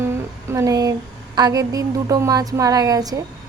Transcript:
মানে আগের দিন দুটো মাছ মারা গেছে।